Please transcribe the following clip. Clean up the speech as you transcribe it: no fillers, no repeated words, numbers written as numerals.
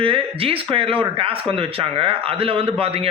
G ஸ்கொயரில் ஒரு task வந்து வச்சாங்க. அதில் வந்து பார்த்தீங்க.